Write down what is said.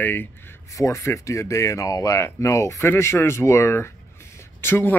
$450 a day and all that. No, finishers were 200.